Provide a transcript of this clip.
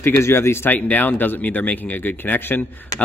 Because you have these tightened down doesn't mean they're making a good connection. I